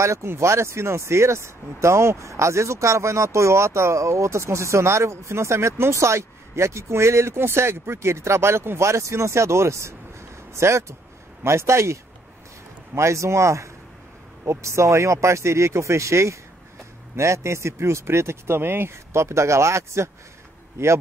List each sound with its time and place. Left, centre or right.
0.0 s speech: right